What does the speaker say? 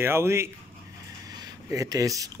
Audi. Este es